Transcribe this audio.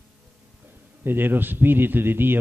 E dello Spirito di Dio.